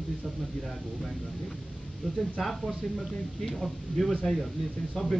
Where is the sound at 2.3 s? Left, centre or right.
Centre.